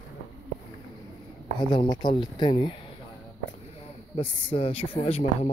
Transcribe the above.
هذا المطل الثاني، بس شوفوا أجمل.